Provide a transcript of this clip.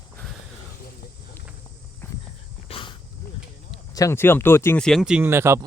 ช่างเชื่อมตัวจริงเสียงจริงนะครับ